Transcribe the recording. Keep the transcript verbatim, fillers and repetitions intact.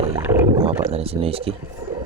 Ay bumaba na rin si Noisky.